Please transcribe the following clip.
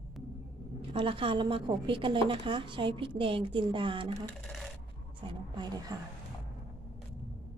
เอาละค่ะเรามาโขลกพริกกันเลยนะคะ ใช้พริกแดงจินดานะคะ ใส่ลงไปเลยค่ะ